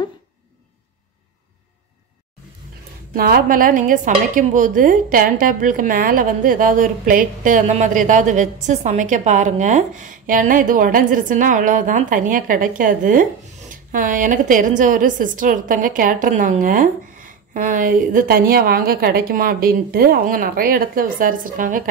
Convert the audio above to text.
நார்மலாக நீங்கள் சமைக்கும்போது டேர்ன் டேபிளுக்கு மேலே வந்து ஏதாவது ஒரு பிளேட்டு அந்த மாதிரி ஏதாவது வச்சு சமைக்க பாருங்கள். ஏன்னா இது உடஞ்சிருச்சுன்னா அவ்வளோதான், தனியாக கிடைக்காது. எனக்கு தெரிஞ்ச ஒரு சிஸ்டர் ஒருத்தங்க கேட்டிருந்தாங்க, இது தனியாக வாங்க கிடைக்குமா அப்படின்ட்டு. அவங்க நிறைய இடத்துல விசாரிச்சிருக்காங்க.